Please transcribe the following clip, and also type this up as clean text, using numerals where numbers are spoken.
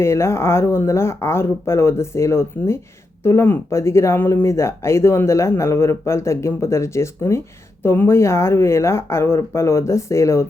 606 రూపాయల వద్ద సేల్ అవుతుంది. తులం 10 గ్రాముల మీద 540 రూపాయలు తగ్గింపు ధర చేసుకుని 96,060 రూపాయల వద్ద సేల్ అవుతుంది.